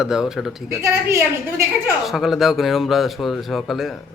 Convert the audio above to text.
দাও সেটা ঠিক আছে। বিকালে দিই আমি, তুমি দেখেছো? সকালে দাও কেন এরকম সকালে?